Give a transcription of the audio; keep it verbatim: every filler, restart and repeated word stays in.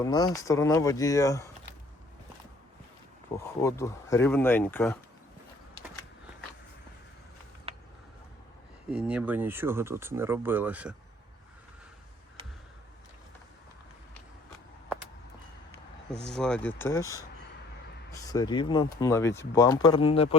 Сторона, сторона водія, походу, рівненька. І ніби нічого тут не робилося. Ззаді теж все рівно, навіть бампер не.